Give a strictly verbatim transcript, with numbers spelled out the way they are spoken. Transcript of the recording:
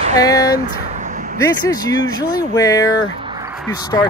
And this is usually where you start.